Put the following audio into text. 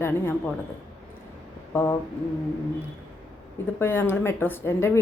ഞാൻ പോണത്. അപ്പോൾ ഇതിപ്പോൾ ഞങ്ങൾ മെട്രോ, എന്റെ.